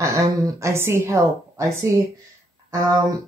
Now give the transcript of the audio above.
I see help. I see